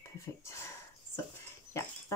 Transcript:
Perfekt. So, ja,